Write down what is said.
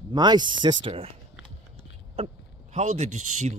My sister. How did she